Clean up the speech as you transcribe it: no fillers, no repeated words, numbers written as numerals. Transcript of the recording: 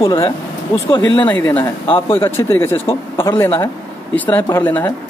Cooler है उसको हिलने नहीं देना है, आपको एक अच्छी तरीके से इसको पकड़ लेना है, इस तरह पकड़ लेना है।